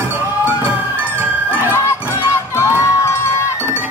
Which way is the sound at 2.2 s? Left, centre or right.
Left.